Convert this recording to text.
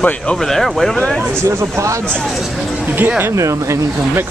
Wait, over there? Way over there? You see those little pods? You get in them and you can make